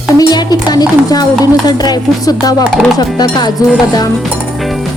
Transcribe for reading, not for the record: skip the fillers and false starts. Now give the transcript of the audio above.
तुम्ही या ठिकाणी तुमच्या आवडीनुसार ड्रायफ्रूटसुद्धा वापरू शकता, काजू, बदाम.